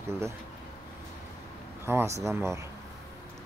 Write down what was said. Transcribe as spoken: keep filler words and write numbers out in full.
Shaklda hammasidan bor.